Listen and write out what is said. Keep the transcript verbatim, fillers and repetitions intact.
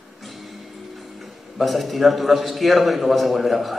Vas a estirar tu brazo izquierdo y lo vas a volver a bajar.